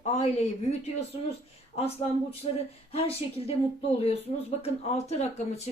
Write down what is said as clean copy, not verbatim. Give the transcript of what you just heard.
Aileyi büyütüyorsunuz. Aslan burçları her şekilde mutlu oluyorsunuz. Bakın 6 rakamı çıktı.